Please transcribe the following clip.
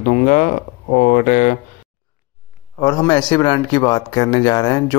दूंगा। और हम ऐसे ब्रांड की बात करने जा रहे हैं जो।